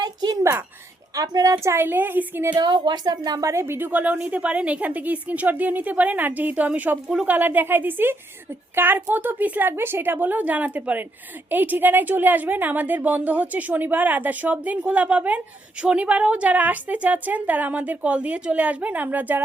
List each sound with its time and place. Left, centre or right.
0.0 s a sound: right
1.1 s a woman's voice: right
1.5 s a woman's voice: right
2.6 s a woman's voice: right
3.4 s a woman's voice: right